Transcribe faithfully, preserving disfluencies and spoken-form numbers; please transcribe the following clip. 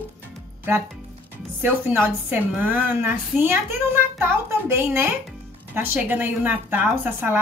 Pra seu final de semana, assim, até no Natal também, né? Tá chegando aí o Natal, essa salada.